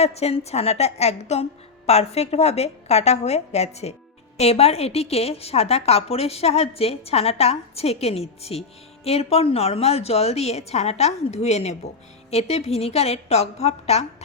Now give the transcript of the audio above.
পাচ্ছেন ছানাটা একদম পারফেক্টভাবে কাটা হয়ে গেছে। এবার এটিকে সাদা কাপড়ের সাহায্যে ছানাটা ছেঁকে নিচ্ছি। এরপর নর্মাল জল দিয়ে ছানাটা ধুয়ে নেব। এতে ভিনিগারের টক ভাবটা।